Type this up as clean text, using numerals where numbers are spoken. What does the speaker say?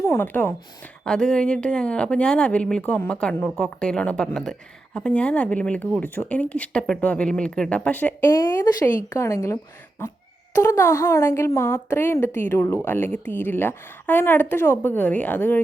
പോകണം കേട്ടോ. അത് കഴിഞ്ഞിട്ട് അപ്പോൾ ഞാൻ അവിൽ മിൽക്കും അമ്മ കണ്ണൂർ കോക്ടെയിലാണ് പറഞ്ഞത്. അപ്പം ഞാൻ അവിൽ മിൽക്ക് കുടിച്ചു. എനിക്കിഷ്ടപ്പെട്ടു അവിൽ മിൽക്ക് കേട്ടോ. പക്ഷേ ഏത് ഷെയ്ക്കാണെങ്കിലും അത്ര ദാഹമാണെങ്കിൽ മാത്രമേ എന്റെ തീരുള്ളൂ, അല്ലെങ്കിൽ തീരില്ല. അങ്ങനെ അടുത്ത ഷോപ്പ് കയറി. അത് കഴിഞ്ഞ്.